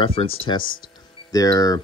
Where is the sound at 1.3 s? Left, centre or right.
Centre.